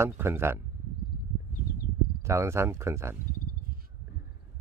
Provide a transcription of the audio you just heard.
큰 산, 작은 산, 큰 산.